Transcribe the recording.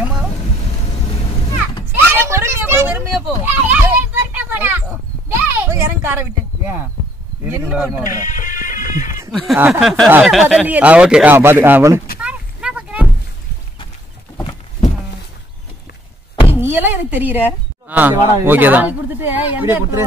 பொறுமையா போ, பொறுமையா போ. இறங்கு காரை விட்டு. ஏன்? என்ன ஓட்டுற? ஓகே. பாத்து பண்ணு. நீ எல்லாம் எனக்கு தெரியற. ஓகே தான். கொடுத்துட்டு.